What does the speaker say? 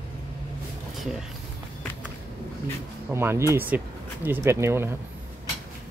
โอเค ประมาณ 20 21 นิ้วนะครับ